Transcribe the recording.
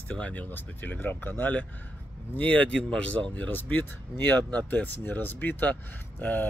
Стенания у нас на телеграм-канале. Ни один машзал не разбит, ни одна ТЭЦ не разбита.